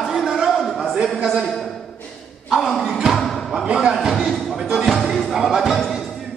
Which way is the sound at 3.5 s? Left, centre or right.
Centre.